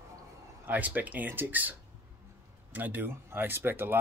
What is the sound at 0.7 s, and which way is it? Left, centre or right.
Speech, right.